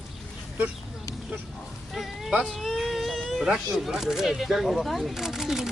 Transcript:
Dur. Dur. Dur. Bas. Bırakmıyorum, bırak.